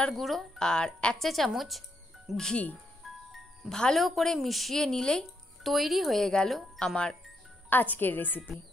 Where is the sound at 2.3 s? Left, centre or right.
Centre.